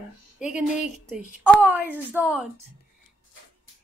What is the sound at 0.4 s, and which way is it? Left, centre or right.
A woman's voice, centre.